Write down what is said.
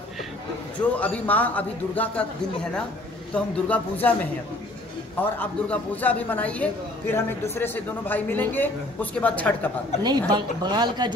जो अभी माँ, अभी दुर्गा का दिन है ना, तो हम दुर्गा पूजा में हैं अभी, और आप दुर्गा पूजा भी मनाइए, फिर हम एक दूसरे से दोनों भाई मिलेंगे, उसके बाद छठ का बात। नहीं, बंगाल का।